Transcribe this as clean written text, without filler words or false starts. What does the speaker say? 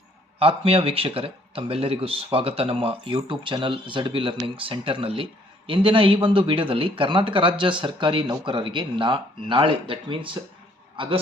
ಆತ್ಮೀಯ ವೀಕ್ಷಕರೇ, ತಮ್ಮೆಲ್ಲರಿಗೂ ಸ್ವಾಗತ ನಮ್ಮ YouTube channel ZB learning ಸೆಂಟರ್ನಲ್ಲಿ. ಇಂದಿನ ಈ ಒಂದು ವಿಡಿಯೋದಲ್ಲಿ ಕರ್ನಾಟಕ ರಾಜ್ಯ ಸರ್ಕಾರಿ ನೌಕರರಿಗೆ ನಾಳೆ, that means August.